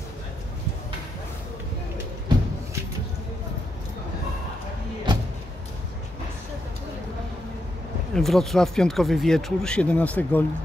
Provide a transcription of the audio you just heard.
Wrocław, piątkowy wieczór, 17